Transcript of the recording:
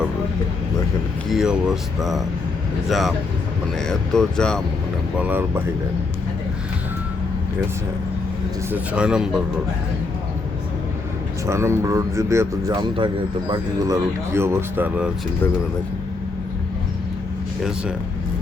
দেখেন কি অবস্থা, জাম, মানে এত জাম, মানে বলার বাহিরে। ঠিক আছে, এটা হচ্ছে 6 নম্বর রোড। 6 নম্বর রোড যদি এত জাম থাকে তো বাকিগুলো রোড কি অবস্থা আপনারা চিন্তা করে দেখেন। ঠিক আছে।